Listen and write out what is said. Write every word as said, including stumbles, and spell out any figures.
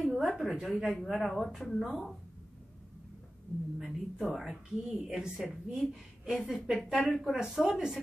Ayudar, pero yo ir a ayudar a otros no. Hermanito, aquí el servir es despertar el corazón, ese.